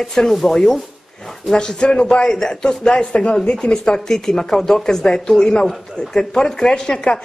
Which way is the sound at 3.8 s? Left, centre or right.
Left.